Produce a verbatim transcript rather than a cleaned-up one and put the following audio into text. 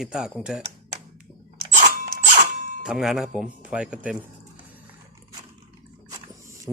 กีตาร์ของแท้ ทำงานนะครับผม ไฟก็เต็ม